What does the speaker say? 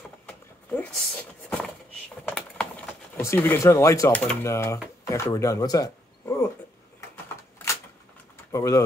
Let's see. We'll see if we can turn the lights off when after we're done. What's that? Ooh. What were those?